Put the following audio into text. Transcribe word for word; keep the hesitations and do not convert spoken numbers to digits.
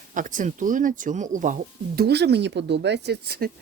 Акцентую на цьому увагу. Дуже мені подобається.